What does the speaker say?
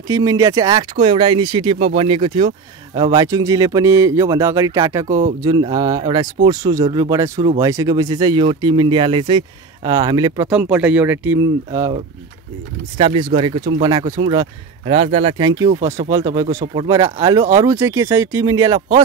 Tim India चाहिँ एक्टको एउटा इनिसिएटिभमा बनिएको थियो। भाइचुङजीले पनि योभन्दा अगाडि टाटाको जुन एउटा स्पोर्ट्स सुजहरूबाट सुरु भइसकेपछि चाहिँ यो टिम इन्डियाले चाहिँ हामीले प्रथमपल्ट यो एउटा टिम इस्टाब्लिस गरेको छौँ, बनाएको छौँ। र राजदालाई thank you first of all तपाईँको सपोर्टमा। र अरू चाहिँ के छ, टिम इन्डियालाई फर्स्ट।